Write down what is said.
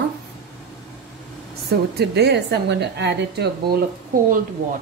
So to this, I'm going to add it to a bowl of cold water.